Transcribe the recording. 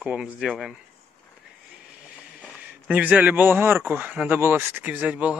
Сделаем. Не взяли болгарку, надо было все-таки взять болгарку.